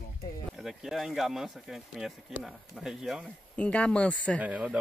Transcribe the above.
Essa aqui é a engamança que a gente conhece aqui na região, né? Engamança. É, ela dá